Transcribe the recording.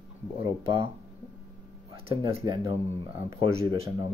باوروبا، وحتى الناس اللي عندهم un projet باش انهم.